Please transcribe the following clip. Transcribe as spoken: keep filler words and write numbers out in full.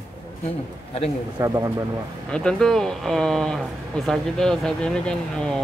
Hmm, ada nggak? Usaha Bangun Banua. Nah, tentu uh, usaha kita saat ini kan uh,